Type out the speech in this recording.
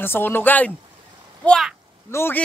Sunogan. Pwa! Lugi!